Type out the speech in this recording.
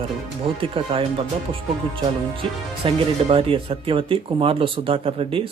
భౌతిక కాయం వద్ద పుష్పగుచ్చాలు ఉంచి సంగిరెడ్డి భార్య సత్యవతి, కుమారులు సుధాకర్ రెడ్డి,